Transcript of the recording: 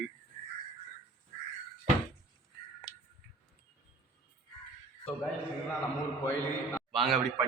So guys, இதுதான் நம்ம ஊர் கோயில். வாங்க அப்படி.